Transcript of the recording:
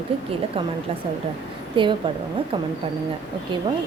கீழே கமெண்ட்டில் சொல்கிறேன். தேவைப்படுறவங்க கமெண்ட் பண்ணுங்கள். ஓகேவா?